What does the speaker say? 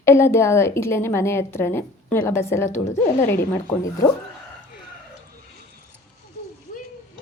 ಎಲ್ಲ ಇಲ್ಲೇ ಮನೆ ಹತ್ರನೇ ಎಲ್ಲ ಬಸ್ಸೆಲ್ಲ ತುಳಿದು ಎಲ್ಲ ರೆಡಿ ಮಾಡ್ಕೊಂಡಿದ್ರು.